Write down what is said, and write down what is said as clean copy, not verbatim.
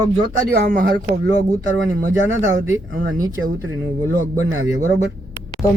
જોતા રહ્યો, આમાં હરખો બ્લોગ ઉતારવાની મજા નથી આવતી. હમણાં નીચે ઉતરીને વ્લોગ બનાવીએ, બરોબર? તો.